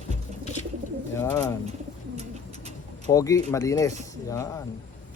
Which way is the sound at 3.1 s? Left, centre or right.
Centre.